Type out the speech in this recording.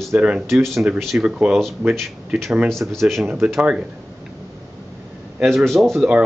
That are induced in the receiver coils, which determines the position of the target. As a result of the